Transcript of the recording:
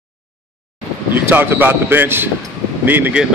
You talked about the bench needing to get in